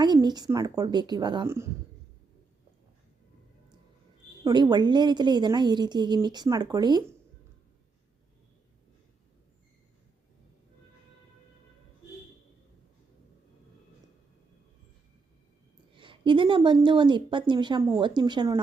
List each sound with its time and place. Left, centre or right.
0.0 s a woman's voice: centre
4.4 s a woman's voice: centre
16.0 s a woman's voice: right